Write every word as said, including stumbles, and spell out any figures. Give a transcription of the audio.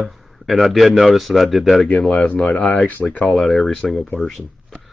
And I did notice that I did that again last night. I actually call out every single person.